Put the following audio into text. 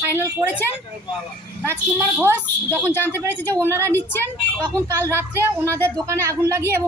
Final করেছেন। রাজকুমার ঘোষ যখন জানতে পেরেছে যে ওনারা নিচ্ছেন, তখন কাল রাত্রে ওনাদের দোকানে আগুন লাগিয়ে এবং